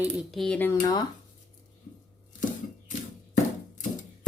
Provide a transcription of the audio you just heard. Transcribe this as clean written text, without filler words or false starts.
อีกทีหนึ่งเนาะ